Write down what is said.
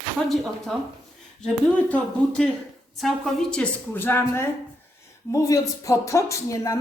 Chodzi o to, że były to buty całkowicie skórzane, mówiąc potocznie na